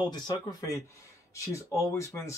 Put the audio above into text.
Whole discography, she's always been